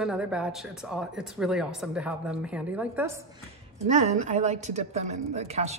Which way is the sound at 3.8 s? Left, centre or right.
Centre.